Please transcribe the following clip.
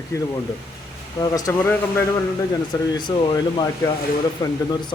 ചെയ്ത് പോകുന്നുണ്ട്. അപ്പോൾ കസ്റ്റമർ കംപ്ലൈൻറ്റ് പറഞ്ഞിട്ടുണ്ട് general service oil മാറ്റുക, അതുപോലെ ഫ്രണ്ടിൽ നിന്ന് ഒരു.